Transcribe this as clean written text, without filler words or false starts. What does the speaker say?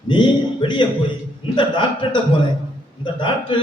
நீ வெளியே போய் இந்த டாக்டர்கிட்ட போனேன், இந்த டாக்டர்.